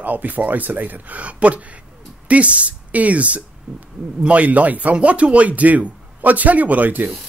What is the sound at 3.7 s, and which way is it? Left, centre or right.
Speech, centre.